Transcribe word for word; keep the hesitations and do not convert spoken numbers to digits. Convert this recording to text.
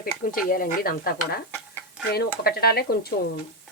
పెట్టుకుని చెయ్యాలండి ఇదంతా కూడా. నేను ఒక పెట్టడాలే కొంచెం.